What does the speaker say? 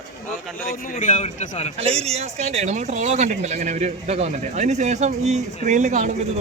കണ്ടൊരു ഒന്നും കൂടി ആ ഒറ്റ സാധനം. അല്ല, ഈ റിയാസ് ഖാന്റെ നമ്മൾ ട്രോളോ കണ്ടിട്ടുണ്ടല്ലോ, അങ്ങനെ ഒരു ഇതൊക്കെ വന്നിട്ട് അതിനുശേഷം ഈ സ്ക്രീനിൽ കാണുമ്പോൾ ഇത്.